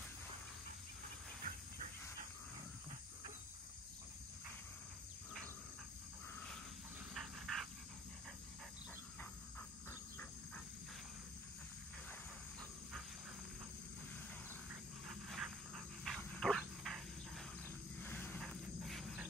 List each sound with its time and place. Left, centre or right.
1.5 s dog: right
7.2 s dog: centre
14.7 s dog: centre
17.9 s wild animals: centre